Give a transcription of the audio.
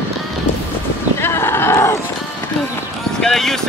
No! She's got to use